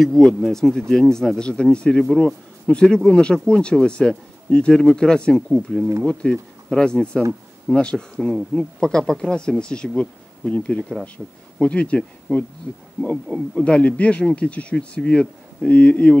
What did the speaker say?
Негодное. Смотрите, я не знаю, даже это не серебро. Но серебро наше кончилось, и теперь мы красим купленным. Вот и разница наших, ну пока покрасим, на следующий год будем перекрашивать. Вот видите, вот дали бежевенький чуть-чуть цвет, и